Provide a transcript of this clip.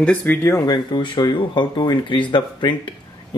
In this video, I'm going to show you how to increase the print